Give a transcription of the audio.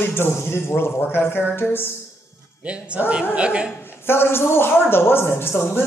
Deleted World of Warcraft characters? Yeah, some people. Okay. Felt it was a little hard though, wasn't it? Just a little.